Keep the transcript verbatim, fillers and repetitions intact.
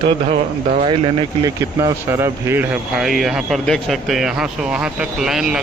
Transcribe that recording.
तो दवाई लेने के लिए कितना सारा भीड़ है भाई, यहाँ पर देख सकते हैं, यहाँ से वहाँ तक लाइन लगा।